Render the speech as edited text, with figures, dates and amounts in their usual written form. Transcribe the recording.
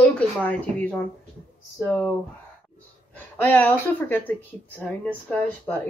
Because my TV is on. So, oh yeah, I also forget to keep saying this, guys, but.